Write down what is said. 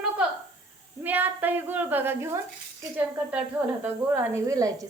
नको. मी आता ही गुळ बघा घेऊन किचन कट्टा ठेवला होता, गुळ आणि विलायची.